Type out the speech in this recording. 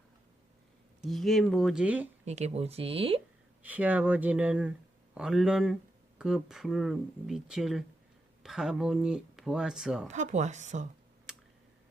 이게 뭐지? 이게 뭐지? 시아버지는 얼른 그 풀 밑을 파보니 보았어. 파보았어.